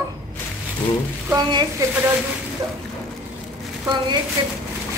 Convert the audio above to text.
Con este producto, con este.